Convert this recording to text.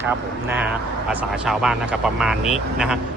ครับผมนะฮะภาษาชาวบ้านนะครับประมาณนี้นะฮะ